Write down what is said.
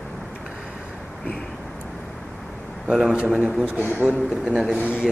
Kalau macam mana pun sekalipun, kena kenalkan diri.